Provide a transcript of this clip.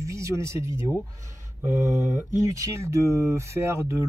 Visionnez cette vidéo. Inutile de faire de